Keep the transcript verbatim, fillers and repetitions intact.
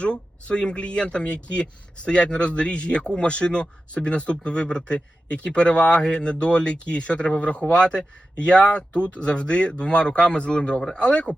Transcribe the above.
Своїм клієнтам, які стоять на роздоріжжі, яку машину собі наступну вибрати, які переваги, недоліки, що треба врахувати. Я тут завжди двома руками за Land Rover. Але.